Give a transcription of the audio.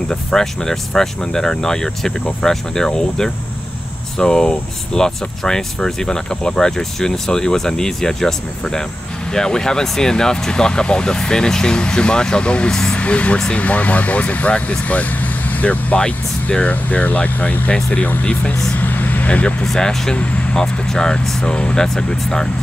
The freshmen, there's freshmen that are not your typical freshmen, they're older. So lots of transfers, even a couple of graduate students, so it was an easy adjustment for them. Yeah, we haven't seen enough to talk about the finishing too much, although we're seeing more and more goals in practice, but their bites, their like intensity on defense and their possession off the charts, so that's a good start.